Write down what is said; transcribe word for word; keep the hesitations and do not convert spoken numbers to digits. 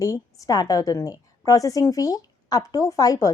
Start అవుతుంది. Processing fee up to five percent.